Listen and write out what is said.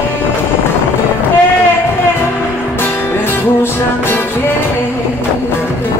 Me gusta tu piel.